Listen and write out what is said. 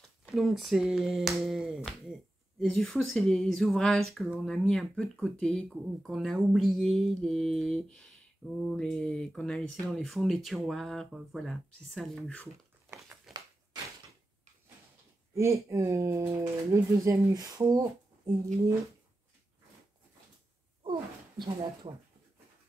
Donc, c'est les UFO, c'est les ouvrages que l'on a mis un peu de côté, qu'on a oubliés, qu'on a laissés dans les fonds des tiroirs. Voilà, c'est ça les UFO. Et le deuxième UFO, il est... Oh, il y a là, toi.